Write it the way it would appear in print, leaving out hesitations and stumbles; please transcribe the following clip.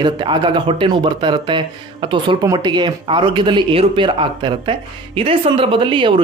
ಇರುತ್ತೆ. ಆಗಾಗ ಹೊಟ್ಟೆ ನೋವು ಬರ್ತಾ ಇರುತ್ತೆ ಅಥವಾ ಸ್ವಲ್ಪ ಮಟ್ಟಿಗೆ ಆರೋಗ್ಯದಲ್ಲಿ ಏರುಪೇರು ಆಗ್ತಾ ಇರುತ್ತೆ. ಇದೇ ಸಂದರ್ಭದಲ್ಲಿ ಅವರು